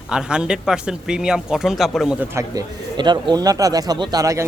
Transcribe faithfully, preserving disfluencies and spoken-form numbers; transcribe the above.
আর hundred percent premium cotton কাপড়ের মধ্যে থাকবে। এটার ওড়নাটা দেখাবো, তার আগে।